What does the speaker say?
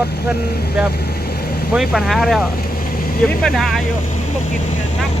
ถเพิ่นแบบ บ่มีปัญหาแล้ว มีปัญหาอยู่มันบ่กินน้ำ